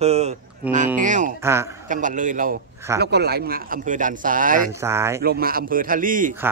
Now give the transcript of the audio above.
อนาแห้ว ฮะ จังหวัดเลยเรา ครับ แล้วก็ไหลมาอำเภอด่านซ้าย ด่านซ้าย ลงมาอำเภอท่าลี่ ครับ